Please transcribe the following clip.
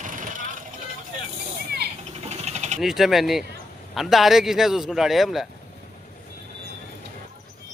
నీ ఇష్టమే అన్నీ. అంతా హరే కృష్ణ చూసుకుంటాడు, ఏం లే.